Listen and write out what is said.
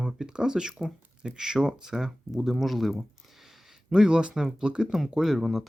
Підказочку, якщо це буде можливо. Ну і, власне, в блакитному кольорі вона.